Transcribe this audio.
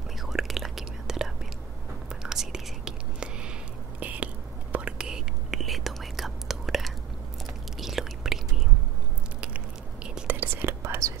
Mejor que la quimioterapia. Bueno, así dice aquí. El porque le tomé captura y lo imprimí. El tercer paso es.